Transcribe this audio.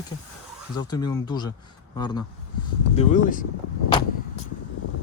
За автомобілем дуже гарно дивились.